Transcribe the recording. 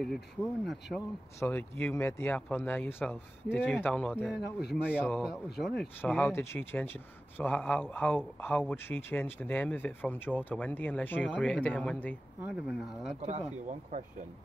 Phone, that's all. So you made the app on there yourself? Did you download it? Yeah, that was my app that was on it. So how did she change it? So how would she change the name of it from Joe to Wendy unless you created it in Wendy? I don't know. I've got to ask you one question.